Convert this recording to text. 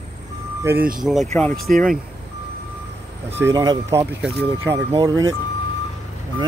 It is electronic steering. So you don't have a pump, it's got the electronic motor in it. All right.